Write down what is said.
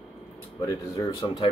But it deserves some type